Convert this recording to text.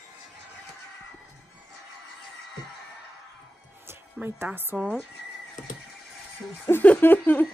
My tazo.